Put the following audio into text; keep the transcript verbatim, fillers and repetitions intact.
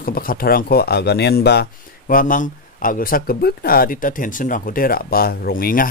Katarangko aganen ba wamang agilsak gibikna adita tension rangko de ra·ba rongenga.